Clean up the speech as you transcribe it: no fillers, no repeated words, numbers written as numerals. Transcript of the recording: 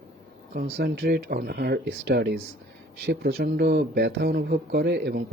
Concentrate on her studies. সে প্রচণ্ড ব্যথা অনুভব করে এবং।